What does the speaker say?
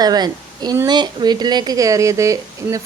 7. ഇന്ന് വീട്ടിലേക്ക് കയറിയത് ഇന്ന്.